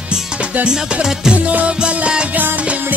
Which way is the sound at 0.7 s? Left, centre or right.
Centre.